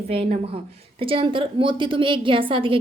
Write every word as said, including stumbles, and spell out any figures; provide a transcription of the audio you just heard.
नमः. त्याच्यानंतर मोती तुम्ही एक घ्या, सात घ्या.